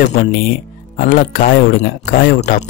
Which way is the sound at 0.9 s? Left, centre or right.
Left.